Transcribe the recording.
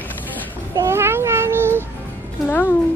Say hi, Mommy. Hello.